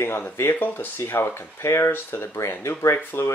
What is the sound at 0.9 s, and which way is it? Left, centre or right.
Speech, left.